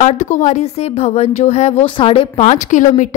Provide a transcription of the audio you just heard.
अर्धकुंवारी से भवन जो है वो 5.5 किलोमीटर।